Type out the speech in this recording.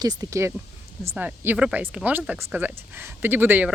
Якесь таке, не знаю, європейське, можна так сказати? Тоді буде європейське.